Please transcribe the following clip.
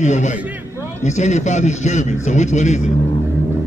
You're white. You said your father's German, so which one is it?